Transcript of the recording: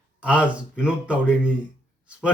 आज विनोद तावडेंनी स्पष्ट.